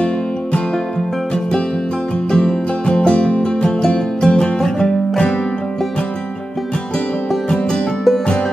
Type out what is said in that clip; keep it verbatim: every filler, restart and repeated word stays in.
(no speech)